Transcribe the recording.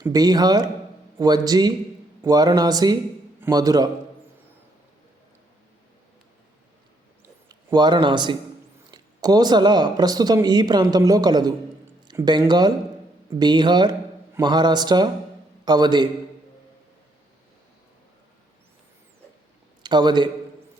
బీహార్, వజ్జి, వారణాసి, మధుర. వారణాసి. కోసల ప్రస్తుతం ఈ ప్రాంతంలో కలదు. బెంగాల్, బీహార్, మహారాష్ట్ర, అవధే. అవధే.